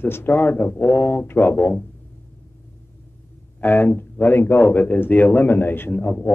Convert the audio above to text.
The start of all trouble and letting go of it is the elimination of